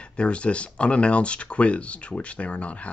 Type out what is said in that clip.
There's this unannounced quiz to which they are not